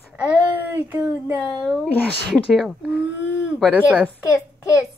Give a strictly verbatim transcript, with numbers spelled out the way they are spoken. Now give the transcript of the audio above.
I don't know. Yes, you do. Mm. Kiss, What is this? Kiss, kiss.